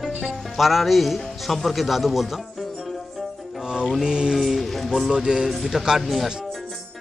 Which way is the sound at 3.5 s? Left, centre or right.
Centre.